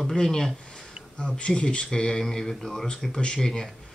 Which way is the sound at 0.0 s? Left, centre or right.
Centre.